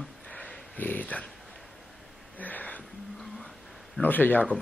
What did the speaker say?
Y tal. No sé ya cómo.